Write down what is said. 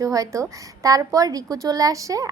হয়তো। তারপর রিকু চলে আসে।